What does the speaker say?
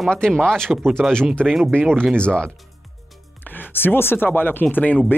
Matemática por trás de um treino bem organizado. Se você trabalha com um treino bem